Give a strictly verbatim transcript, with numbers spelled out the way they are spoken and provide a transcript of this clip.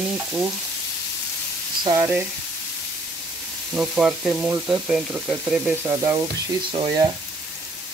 Cu sare, nu foarte multă, pentru că trebuie să adaug și soia.